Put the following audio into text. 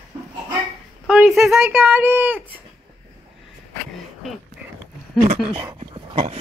Pony says, I got it.